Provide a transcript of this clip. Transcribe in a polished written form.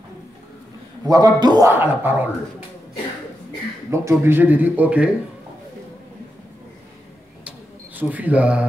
Pour avoir droit à la parole. Donc tu es obligé de dire, ok, Sophie là,